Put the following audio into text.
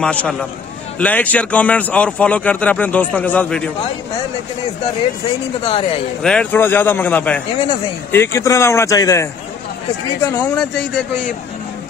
माशाल्लाह। Like, share, comments और follow करते रहे अपने दोस्तों के साथ वीडियो। भाई मैं लेकिन इसका रेट सही नहीं बता रहा ये। रेट थोड़ा ज्यादा मंगना पे। इवें ना सही। ये कितने का होना चाहिए? तकरीबन होना चाहिए कोई।